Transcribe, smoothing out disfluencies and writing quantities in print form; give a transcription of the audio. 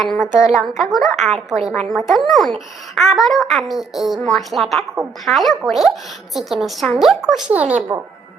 মতো লঙ্কা গুঁড়ো আর পরিমাণ মতো নুন। আবারও আমি এই মশলাটা খুব ভালো করে চিকেনের সঙ্গে কষিয়ে নেব।